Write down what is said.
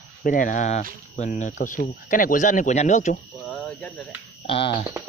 Bên này là vườn cao su. Cái này của dân hay của nhà nước chú? Của dân rồi đấy. À.